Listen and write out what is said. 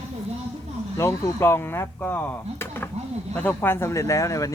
ลงสู่ปล่องนะครับก็ ประสบความสำเร็จแล้วในวัน